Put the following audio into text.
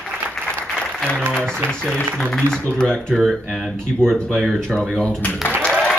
And our sensational musical director and keyboard player, Charlie Alterman.